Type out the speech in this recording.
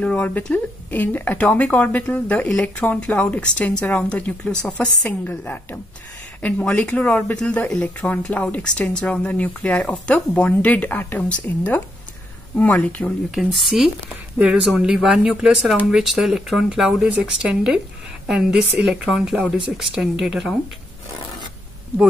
Orbital. In atomic orbital, the electron cloud extends around the nucleus of a single atom. In molecular orbital, the electron cloud extends around the nuclei of the bonded atoms in the molecule. You can see there is only one nucleus around which the electron cloud is extended, and this electron cloud is extended around both.